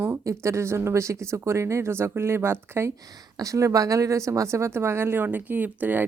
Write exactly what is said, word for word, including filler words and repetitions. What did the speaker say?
ইফতারের জন্য বেশি কিছু করি নাই, রোজা করলেই ভাত খাই। আসলে বাঙালি রয়েছে মাছে ভাতে বাঙালি, অনেকেই ইফতারি।